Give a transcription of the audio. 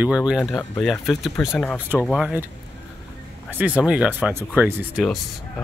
Where we end up, but yeah, 50% off store wide. I see some of you guys find some crazy steals.